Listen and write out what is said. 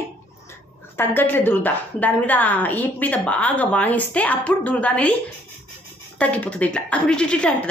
తగ్గట్లే దురద, దాని మీద ఈపు మీద బాగా వాయిస్తే అప్పుడు దురద అనేది తగ్గిపోతుంది. ఇట్లా అప్పుడు ఇటు ఇట్లా అంటది.